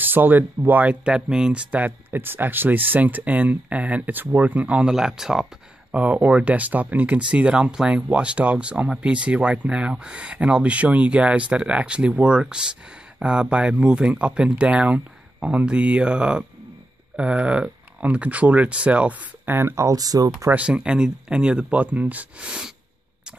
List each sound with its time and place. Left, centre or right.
0.0 s speech: right; by 5.9 s centre
5.9 s speech: right
19.4 s speech: right
20.0 s speech: right
20.5 s speech: centre